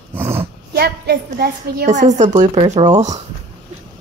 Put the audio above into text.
Yep, it's the best video ever. This is the bloopers roll.